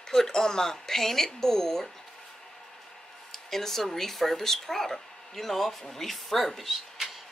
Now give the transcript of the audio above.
Put on my painted board, and it's a refurbished product. You know, refurbished.